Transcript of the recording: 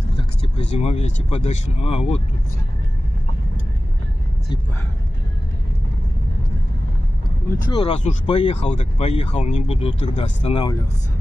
Так, типа зимовье, типа дачно. А, вот тут. Типа. Ну чё, раз уж поехал, так поехал, не буду тогда останавливаться.